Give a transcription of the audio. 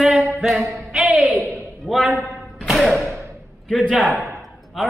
7, 8, 1, 2. Good job. All